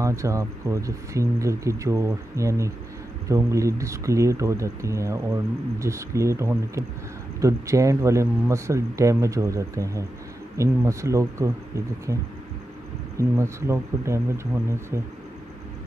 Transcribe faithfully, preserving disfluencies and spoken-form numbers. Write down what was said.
आज आपको जो फिंगर के जोड़ यानी जो उंगली डिस्लोकेट हो जाती हैं और डिस्लोकेट होने के जो जॉइंट वाले मसल डैमेज हो जाते हैं, इन मसलों को ये देखें, इन मसलों को डैमेज होने से।